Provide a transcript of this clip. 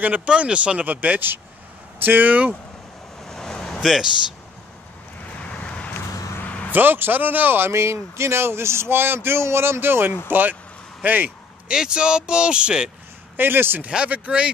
Going to burn this son of a bitch to this. Folks, I don't know. I mean, you know, this is why I'm doing what I'm doing, but hey, it's all bullshit. Hey, listen, have a great